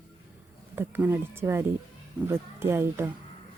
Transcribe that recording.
അതൊക്കെ ഇങ്ങനെ അടിച്ച് വാരി വൃത്തിയായിട്ടോ.